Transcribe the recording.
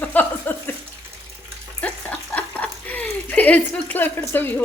ఫేస్బుక్లో పెడతాం.